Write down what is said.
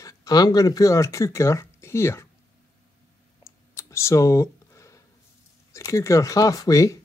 I'm going to put our cooker here. So the cooker halfway.